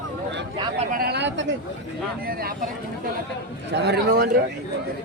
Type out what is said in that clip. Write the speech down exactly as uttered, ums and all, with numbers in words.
ಸಾಮಾರ್ ನಿಮಗನ್ರಿ.